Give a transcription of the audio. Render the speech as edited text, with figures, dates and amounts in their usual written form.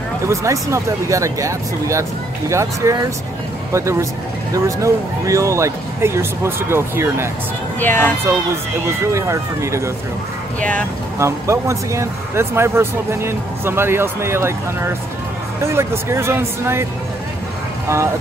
It was nice enough that we got a gap, so we got scares, but there was no real, like, hey, you're supposed to go here next. Yeah. So it was really hard for me to go through. Yeah. But once again, that's my personal opinion. Somebody else may like unearth. I really like the scare zones tonight.